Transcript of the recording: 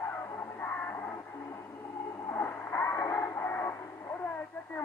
Ó dá ẹ jẹ́ kí n.